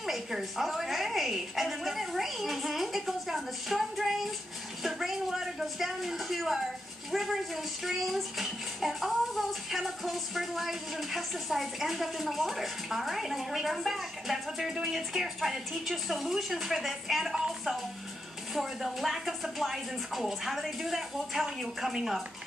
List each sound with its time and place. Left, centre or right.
0.0 s speech: centre